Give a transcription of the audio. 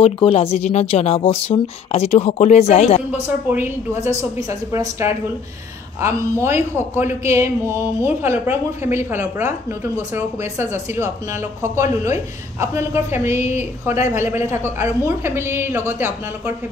ক'ত গ'ল আজিৰ দিনত জনাবচোন। আজিতো সকলোৱে যায়। নতুন বছৰ পৰিল, 2024 আজিৰ পৰা ষ্টাৰ্ট হ'ল। মই সকলোকে মোৰ ফালৰ পৰা, মোৰ ফেমিলিৰ ফালৰ পৰা নতুন বছৰৰ শুভেচ্ছা যাচিলোঁ আপোনালোক সকলোলৈ। আপোনালোকৰ ফেমিলি সদায় ভালে ভালে থাকক আৰু মোৰ ফেমিলিৰ লগতে আপোনালোকৰ।